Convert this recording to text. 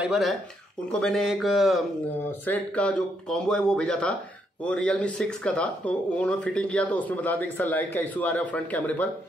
है, उनको मैंने एक सेट का जो कॉम्बो है वो भेजा था, वो Realme 6 का था। तो उन्होंने फिटिंग किया तो उसमें बता दें कि सर लाइट का इशू आ रहा है फ्रंट कैमरे पर।